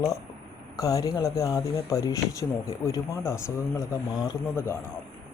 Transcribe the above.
കാര്യങ്ങളൊക്കെ ആദ്യമേ പരീക്ഷിച്ച് നോക്കി ഒരുപാട് അസുഖങ്ങളൊക്കെ മാറുന്നത് കാണാം.